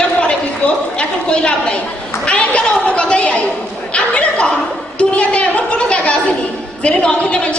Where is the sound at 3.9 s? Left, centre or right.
Left.